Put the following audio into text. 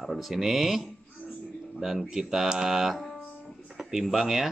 Taruh di sini dan kita timbang ya.